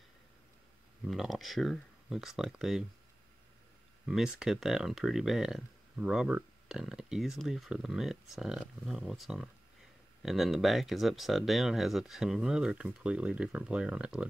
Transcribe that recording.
Not sure. Looks like they miscut that one pretty bad. Robert and Easley for the Mets. I don't know what's on it. And then the back is upside down. Has another completely different player on it.